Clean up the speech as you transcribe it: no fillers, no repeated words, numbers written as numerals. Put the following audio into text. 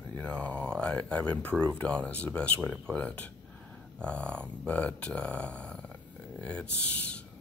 I've improved on is the best way to put it. But it's.